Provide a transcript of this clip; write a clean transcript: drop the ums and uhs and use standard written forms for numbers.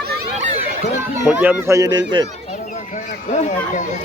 Konya'mıza yenildi.